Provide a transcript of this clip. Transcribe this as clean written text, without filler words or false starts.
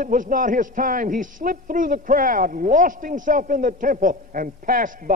It was not his time. He slipped through the crowd, lost himself in the temple, and passed by.